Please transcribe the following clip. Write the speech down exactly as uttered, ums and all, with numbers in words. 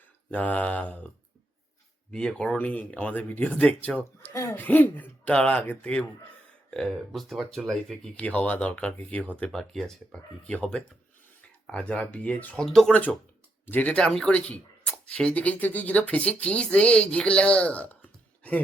যারা বিয়ে করনি, আমাদের ভিডিও দেখছো, তারা আগের থেকে আহ, বুঝতে পারছো লাইফে কি কি হওয়া দরকার, কি কি হতে বাকি আছে বা কি কি হবে। আর যারা বিয়ে সদ্য করেছো, যে ডেটে আমি করেছি সেই দিকেই তো তুই যেটা ফেসেছিস রে যেগুলো।